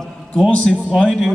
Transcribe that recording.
Große Freude.